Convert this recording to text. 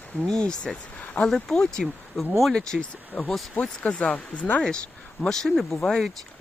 Місяць. Але потім, молячись, Господь сказав: знаєш, машини бувають.